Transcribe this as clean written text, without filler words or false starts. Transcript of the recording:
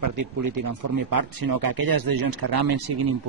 Partit polític en formi part, sinó que aquelles decisions que realment siguin importants.